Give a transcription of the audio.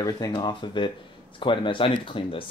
Everything off of it. It's quite a mess. I need to clean this.